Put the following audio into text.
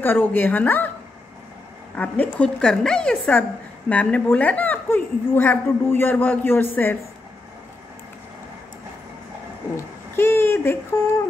करोगे, है ना? आपने खुद करना है ये सब। मैम ने बोला है ना आपको, you have to do your work yourself. Okay, देखो।